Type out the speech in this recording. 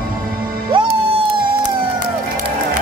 (no speech)